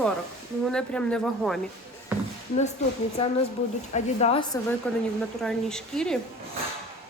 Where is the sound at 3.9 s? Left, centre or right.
Centre.